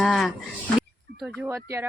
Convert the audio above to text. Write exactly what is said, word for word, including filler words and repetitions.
હા. તો જો અત્યારે.